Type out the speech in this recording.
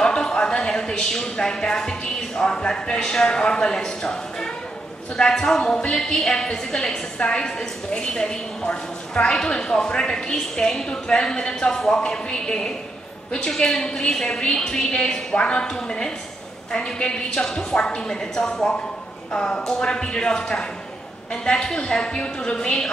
Lot of other health issues like diabetes or blood pressure or cholesterol. So that's how mobility and physical exercise is very, very important. Try to incorporate at least 10 to 12 minutes of walk every day, which you can increase every 3 days, 1 or 2 minutes, and you can reach up to 40 minutes of walk over a period of time. And that will help you to remain